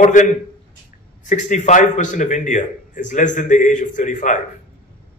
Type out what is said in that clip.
More than 65% of India is less than the age of 35.